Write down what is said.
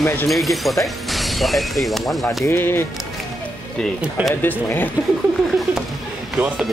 Imaginary Gift Protect. So I add, hey, wrong one, lah. I add this to my hand. He wants to.